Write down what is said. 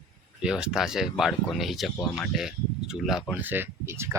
વ્યવસ્થા છે બાળકોને હિંચકવા માટે, ઝૂલા પણ છે, હિંચકા.